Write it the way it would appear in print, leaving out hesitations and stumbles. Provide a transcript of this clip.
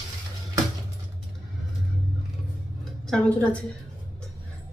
চানাচুর আছে।